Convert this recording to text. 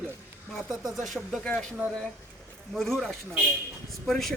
मग आता त्याचा शब्द काय असणार आहे? मधुर असणार आहे. स्पर्श.